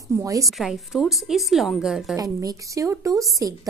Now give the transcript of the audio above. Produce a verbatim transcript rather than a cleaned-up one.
Moist dry fruits is longer, and make sure to shake the